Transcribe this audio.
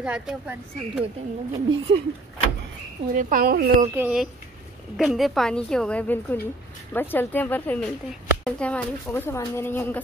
जाते हैं ऊपर, सब धोते हैं हम लोग जल्दी से। पूरे पाँव हम लोगों के एक गंदे पानी के हो गए बिल्कुल ही। बस चलते हैं पर फिर मिलते हैं। चलते हैं, हमारी को सामान देने उनका।